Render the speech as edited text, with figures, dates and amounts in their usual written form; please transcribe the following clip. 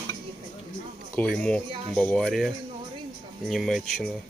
Клеймо Баварія, Німеччина.